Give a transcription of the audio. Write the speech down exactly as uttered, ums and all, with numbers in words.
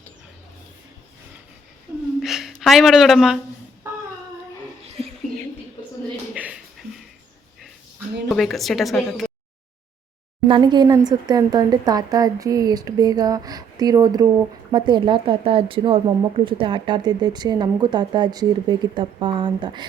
Hi ಮಾಡು ದೊಡ್ಡಮ್ಮ. ಬೇಕು ಸ್ಟೇಟಸ್ ಹಾಕಕ್ಕೆ. ನನಗೇನು ಅನಿಸುತ್ತೆ ಅಂತಂದರೆ, ತಾತ ಅಜ್ಜಿ ಎಷ್ಟು ಬೇಗ ತೀರೋದರು ಮತ್ತು ಎಲ್ಲ ತಾತ ಅಜ್ಜಿನೂ ಅವ್ರ ಮೊಮ್ಮಕ್ಳ ಜೊತೆ ಆಟ ಆಡ್ತಿದ್ದೆ, ಛೇ, ನಮಗೂ ತಾತ ಅಜ್ಜಿ ಇರಬೇಕಿತ್ತಪ್ಪ ಅಂತ.